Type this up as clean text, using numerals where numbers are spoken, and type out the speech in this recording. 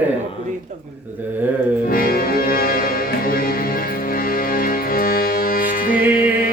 Shri.